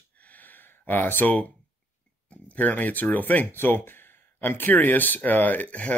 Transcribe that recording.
So apparently it's a real thing. So I'm curious,